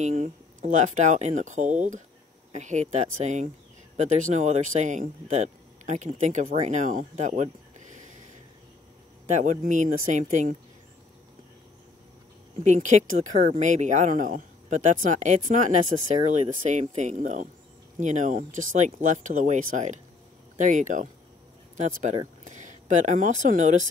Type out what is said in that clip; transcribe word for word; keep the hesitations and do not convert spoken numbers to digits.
Left out in the cold. I hate that saying, but there's no other saying that I can think of right now that would that would mean the same thing. Being kicked to the curb, maybe, I don't know. But that's not, it's not necessarily the same thing, though. You know, just like left to the wayside. There you go. That's better. But I'm also noticing